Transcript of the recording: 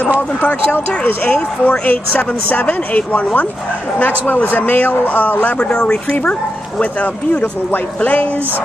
The Baldwin Park Shelter is A4877811. Maxwell is a male Labrador Retriever with a beautiful white blaze.